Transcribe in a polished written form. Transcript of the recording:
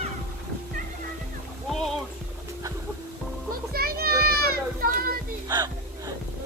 목사님! 떨어지.